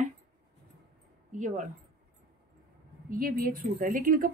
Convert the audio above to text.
ये वाला, ये भी एक सूट है, लेकिन।